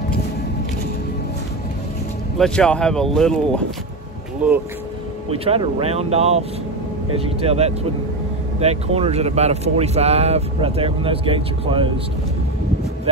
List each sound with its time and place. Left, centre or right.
2.3 s speech: centre
5.4 s speech: centre